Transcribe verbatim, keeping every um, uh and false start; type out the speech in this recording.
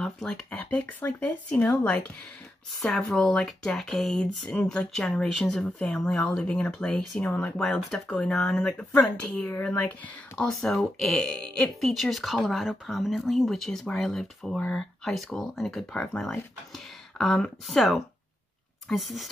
Loved like epics like this, you know, like several like decades and like generations of a family all living in a place, you know, and like wild stuff going on and like the frontier, and like also it, it features Colorado prominently, which is where I lived for high school and a good part of my life. Um, so this is